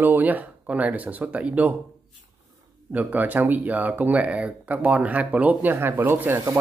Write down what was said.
Nhé. Con này được sản xuất tại Indo, được trang bị công nghệ carbon Hyperloop nhé. Hyperloop sẽ là carbon.